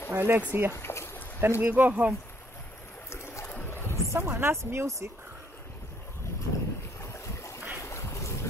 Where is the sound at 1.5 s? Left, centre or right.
Right.